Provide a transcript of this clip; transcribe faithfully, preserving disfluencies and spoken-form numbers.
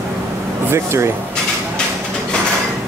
Victory.